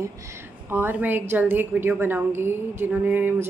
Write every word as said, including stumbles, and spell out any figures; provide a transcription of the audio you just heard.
और मैं एक जल्दी एक वीडियो बनाऊंगी जिन्होंने मुझे।